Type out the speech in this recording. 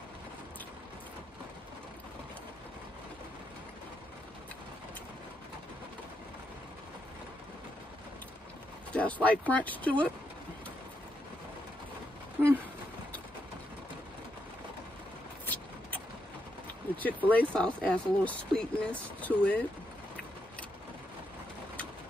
Got a slight crunch to it. The Chick-fil-A sauce adds a little sweetness to it.